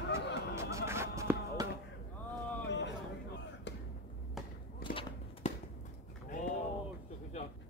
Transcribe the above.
오, 진짜 good shot.